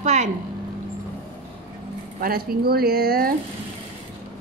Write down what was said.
Panas pinggul ya.